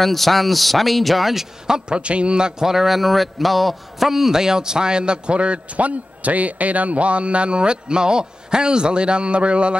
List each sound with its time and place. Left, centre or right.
0.0 s a man's voice: centre
2.0 s a man's voice: right
2.6 s a man's voice: centre
4.1 s a man's voice: centre; by 9.8 s right